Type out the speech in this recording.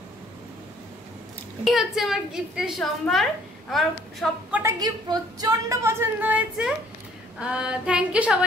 এই হচ্ছে আমার গিফটের সম্ভার। আমার সবকটা গিফট প্রচন্ড পছন্দ হয়েছে। Thank you সবাই।